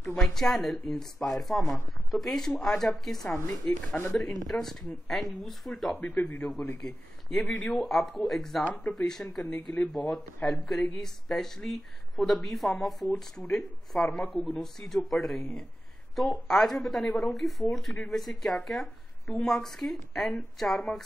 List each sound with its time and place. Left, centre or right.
0.0 s speech: centre
3.4 s speech: left
4.5 s speech: centre